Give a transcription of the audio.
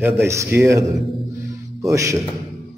É da esquerda. Poxa.